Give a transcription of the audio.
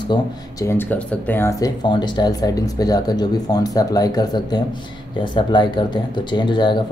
को चेंज कर सकते हैं। यहाँ से font style settings पे जाकर जो भी फॉन्ट से अप्लाई कर सकते हैं। जैसे अप्लाई करते हैं तो चेंज हो जाएगा।